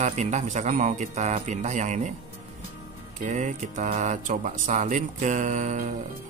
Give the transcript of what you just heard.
Pindah, misalkan mau kita pindah yang ini. Oke, kita coba salin ke.